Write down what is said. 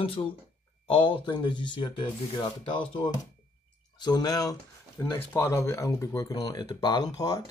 All things that you see up there, I did get out the dollar store. So now the next part of it, I'm going to be working on at the bottom part.